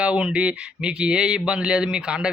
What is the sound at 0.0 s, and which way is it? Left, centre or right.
Speech, centre.